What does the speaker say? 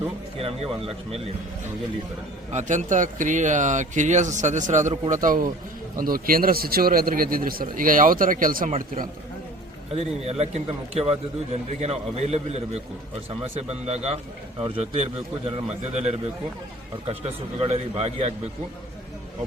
ನಮಗೆ 1 ಲಕ್ಷ ಮೇಲೆ ನಮಗೆ ಲೀಡ್ ಬರುತ್ತೆ. ಅತ್ಯಂತ ಕಿರಿಯ ಸದಸ್ಯರಾದರೂ ಕೂಡ ತಾವು ಒಂದು ಕೇಂದ್ರ ಸಚಿವರ ಎದುರು ಗೆದ್ದಿದ್ರಿ ಸರ್. ಈಗ ಯಾವ ಥರ ಕೆಲಸ ಮಾಡ್ತೀರಾ ಅಂತ? ಅದೇ ರೀ, ಎಲ್ಲಕ್ಕಿಂತ ಮುಖ್ಯವಾದದ್ದು ಜನರಿಗೆ ನಾವು ಅವೈಲೇಬಲ್ ಇರಬೇಕು. ಅವ್ರ ಸಮಸ್ಯೆ ಬಂದಾಗ ಅವ್ರ ಜೊತೆ ಇರಬೇಕು, ಜನರ ಮಧ್ಯದಲ್ಲಿರಬೇಕು, ಅವ್ರ ಕಷ್ಟ ಸುಖಗಳಲ್ಲಿ ಭಾಗಿಯಾಗಬೇಕು.